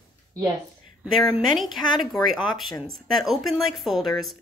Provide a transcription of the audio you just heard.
Yes. There are many category options that open like folders.